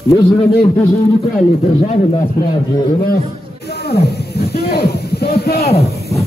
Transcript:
Ми живемо в дуже унікальній державі, насправді. У нас Стоп! Татаров!